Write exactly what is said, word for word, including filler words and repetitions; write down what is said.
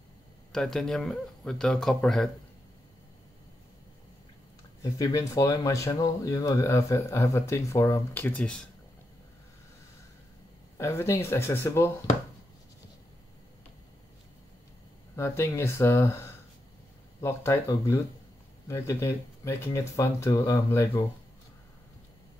Titanium with the copper head. If you've been following my channel, you know that I have a, I have a thing for um, cuties. Everything is accessible. Nothing is uh, Loctite or glued, making it, making it fun to um, Lego.